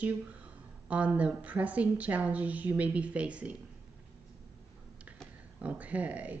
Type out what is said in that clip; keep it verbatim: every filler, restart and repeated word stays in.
You on the pressing challenges you may be facing. Okay.